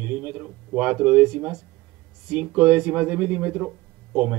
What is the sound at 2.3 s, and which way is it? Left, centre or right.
A man's voice, centre.